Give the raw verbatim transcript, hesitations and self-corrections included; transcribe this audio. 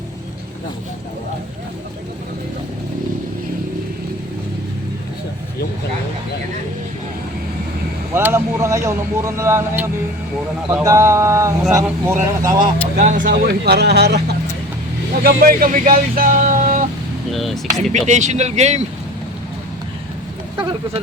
Wala nang mura ngayon, ang mura na lang na ngayon eh. Mura na asawa. Pagka Mura, mura ng asawa. Pagka ang asawa ay parang hara. Nagabay kami galing sa No, sixty-two. invitational game. Tagal ko sa